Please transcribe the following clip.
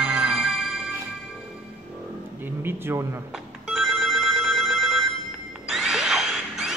Đến mid zone rồi.